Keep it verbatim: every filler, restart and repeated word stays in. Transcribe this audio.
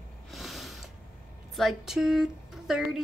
It's like two thirty.